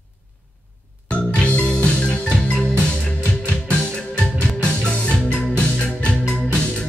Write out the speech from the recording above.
(no speech)